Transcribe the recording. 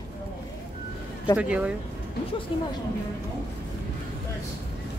Что делаю? Ничего, снимаешь.